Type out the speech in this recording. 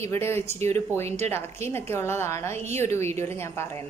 ഇവിടെ ഇച്ചിരി ഒരു പോയിന്റഡ് ആക്കി എന്നൊക്കെ ഉള്ളതാണ് ഈ ഒരു വീഡിയോയിൽ ഞാൻ പറയുന്നത്.